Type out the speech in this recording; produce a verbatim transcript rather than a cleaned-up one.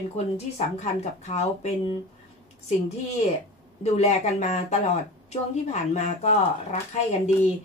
คนที่สำคัญกับเขาเป็น สิ่งที่ ดูแลกันมาตลอดช่วงที่ผ่านมาก็รักใคร่กันดี